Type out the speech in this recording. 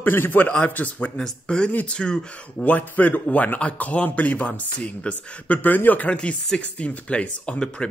Believe what I've just witnessed. Burnley 2, Watford 1. I can't believe I'm seeing this. But Burnley are currently 16th place on the Premier.